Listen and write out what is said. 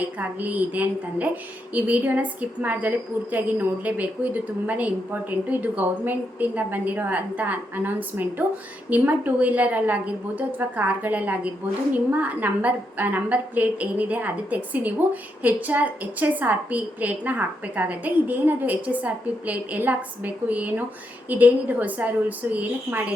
ಆಗಲಿ ಇದೆ ಅಂತಂದರೆ ಈ ವಿಡಿಯೋನ ಸ್ಕಿಪ್ ಮಾಡ್ದಲೆ ಪೂರ್ತಿಯಾಗಿ ನೋಡಲೇಬೇಕು. ಇದು ತುಂಬಾ ಇಂಪಾರ್ಟೆಂಟು. ಇದು ಗೌರ್ಮೆಂಟಿಂದ ಬಂದಿರೋ ಅಂಥ ಅನೌನ್ಸ್ಮೆಂಟು. ನಿಮ್ಮ ಟೂ ವೀಲರಲ್ಲಾಗಿರ್ಬೋದು ಅಥವಾ ಕಾರ್ಗಳಲ್ಲಾಗಿರ್ಬೋದು, ನಿಮ್ಮ ನಂಬರ್ ಪ್ಲೇಟ್ ಏನಿದೆ ಅದು ತೆಗೆಸಿ ನೀವು HSRP ಪ್ಲೇಟ್ನ ಹಾಕಬೇಕಾಗತ್ತೆ. ಇದೇನದು HSRP plate, ಎಲ್ಲಿ ಹಾಕ್ಸ್ಬೇಕು, ಏನು ಇದೇನಿದು ಹೊಸ ರೂಲ್ಸು, ಏನಕ್ಕೆ ಮಾಡಿದ್ದಾರೆ?